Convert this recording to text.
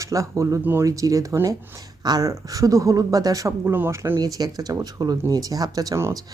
হলুদ, মরিচ, জিরে, ধনে, আর শুধু হলুদ বাদে সবগুলো মশলা নিয়েছি। 1 চা চামচ হলুদ নিয়েছি, হাফ চা চামচ।